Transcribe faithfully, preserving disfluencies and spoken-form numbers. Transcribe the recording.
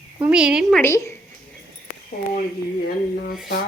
Mummy, ಏನೇನು ಮಾಡಿ? ಹೋಳ್ಗಿ, ಅನ್ನ, ಸಾರು.